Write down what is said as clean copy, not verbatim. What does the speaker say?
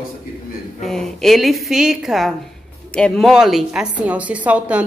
É, ele fica mole, assim, ó, se soltando.